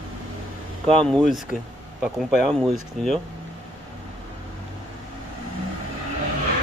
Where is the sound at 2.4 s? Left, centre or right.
Centre.